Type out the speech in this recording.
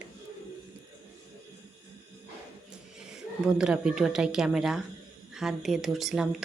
বন্ধুরা, ভিডিওটাই ক্যামেরা হাত দিয়ে ধরছিলাম।